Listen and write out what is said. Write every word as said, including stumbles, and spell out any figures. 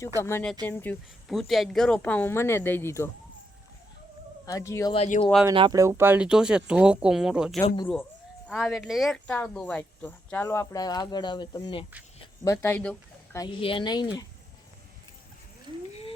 કે મને તેમ થયું ભૂતે જ ગરો પામો મને દઈ દીધો. હજી અવાજ એવો આવે ને આપણે ઉપાડી લીધો છે ધોકો મોટો જબરો આવે એટલે એક ટાળ દો વાંચતો. ચાલો આપણે આગળ હવે તમને બતાવી દઉં, કાંઈ છે નહીં ને.